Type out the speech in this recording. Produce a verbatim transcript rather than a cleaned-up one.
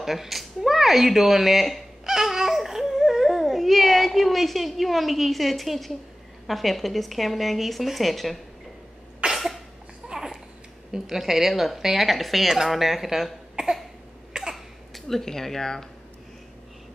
Why are you doing that? Yeah, you wish you want me to give you some attention. I'm finna put this camera down and give you some attention. Okay, that little thing. I got the fan on down here though. Look at him, y'all.